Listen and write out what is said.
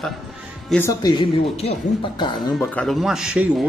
Esse ATG meu aqui é ruim pra caramba, cara. Eu não achei outro.